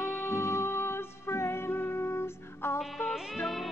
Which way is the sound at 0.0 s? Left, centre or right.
Left.